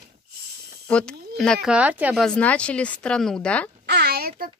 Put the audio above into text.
Вот на карте обозначили страну, да? А, это.